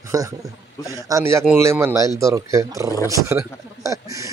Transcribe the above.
Ani yakung lema nail dorok khe.